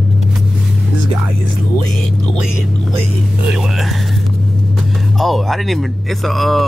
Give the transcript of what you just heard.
This guy is lit, lit, lit. Oh, I didn't even, it's a